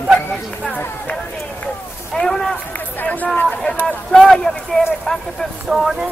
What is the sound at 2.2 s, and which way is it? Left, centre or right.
Run, centre.